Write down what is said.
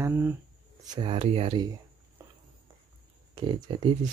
Sehari-hari. Oke, jadi di